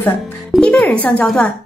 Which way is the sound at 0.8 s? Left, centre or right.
Left.